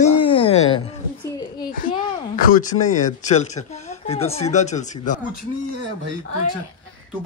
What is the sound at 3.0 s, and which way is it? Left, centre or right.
Speech, centre.